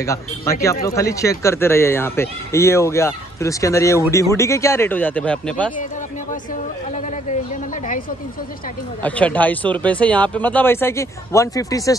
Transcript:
बाकी आप लोग खाली चेक करते रहिए। यहाँ पे ये हो गया, फिर उसके अंदर ये हुडी, हुडी के क्या रेट हो जाते हैं भाई अपने पास? इधर अपने पास अलग अलग रेंज है, मतलब 250-300 से स्टार्टिंग हो जाती है। अच्छा, 250 रुपये से यहाँ पे, मतलब ऐसा है कि 150 से।